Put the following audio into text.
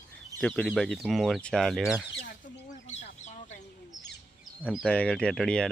જો પેલી બાજુ તો મોર ચાલે હા. અને ત્યાં આગળ ટેટડી.